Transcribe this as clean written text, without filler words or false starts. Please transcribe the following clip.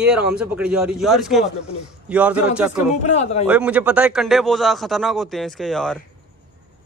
ये आराम से पकड़ी जा रही है यार इसके। यार जरा चेक करो। ओए मुझे पता है कंडे बहुत ज्यादा खतरनाक होते हैं इसके यार।